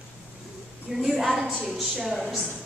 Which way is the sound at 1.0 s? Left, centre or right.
Centre.